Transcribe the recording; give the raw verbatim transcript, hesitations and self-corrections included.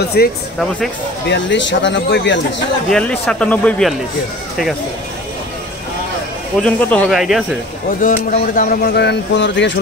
Six double six বিয়াল্লিশ সাতানব্বই বিয়াল্লিশ। বিয়াল্লিশ সাতানব্বই বিয়াল্লিশ। ঠিক আছে। ওজন কত হবে আইডিয়া আছে? ওজন মোটামুটি তো আমরা মনে করেন পনেরো থেকে ষোলো।